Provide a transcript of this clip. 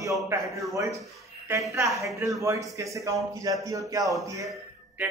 Octahedral voids. Tetrahedral voids कैसे count की जाती है और क्या होती है?